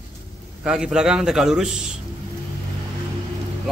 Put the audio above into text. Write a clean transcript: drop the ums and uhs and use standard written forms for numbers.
Kaki belakang tegak lurus.